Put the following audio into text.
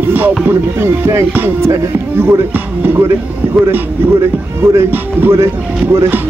Fuck with the ping, tang, ping, tang. You got it, you got it, you got it, you got it, you got it, you got it, you got it.